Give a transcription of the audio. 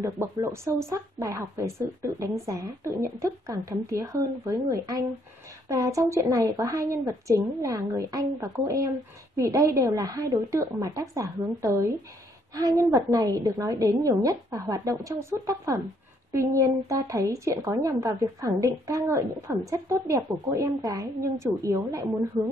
Được bộc lộ sâu sắc, bài học về sự tự đánh giá, tự nhận thức càng thấm thía hơn với người anh. Và trong chuyện này có hai nhân vật chính là người anh và cô em, vì đây đều là hai đối tượng mà tác giả hướng tới. Hai nhân vật này được nói đến nhiều nhất và hoạt động trong suốt tác phẩm. Tuy nhiên, ta thấy chuyện có nhằm vào việc khẳng định, ca ngợi những phẩm chất tốt đẹp của cô em gái, nhưng chủ yếu lại muốn hướng.